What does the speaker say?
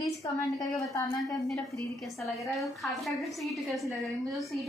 Please comment करके बताना कि अब मेरा फ्रिज कैसा लग रहा है और खास करके सीट कैसी लग रही है। मुझे सीट।